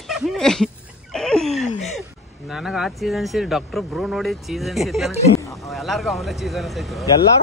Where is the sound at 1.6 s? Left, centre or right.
Left.